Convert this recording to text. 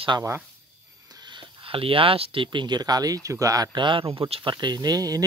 Sawah, alias di pinggir kali juga ada rumput seperti ini. Ini